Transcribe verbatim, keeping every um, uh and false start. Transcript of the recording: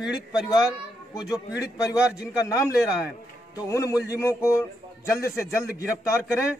पीड़ित परिवार को, जो पीड़ित परिवार जिनका नाम ले रहा है, तो उन मुलजिमों को जल्द से जल्द गिरफ्तार करें।